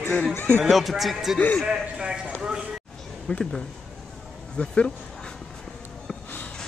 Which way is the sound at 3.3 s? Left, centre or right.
Left.